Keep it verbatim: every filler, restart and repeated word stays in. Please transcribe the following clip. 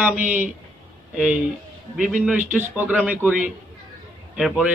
আমি এই বিভিন্ন স্টেজ প্রোগ্রামে করি, এরপরে।